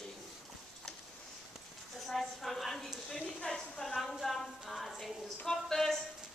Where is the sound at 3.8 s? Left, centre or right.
Centre.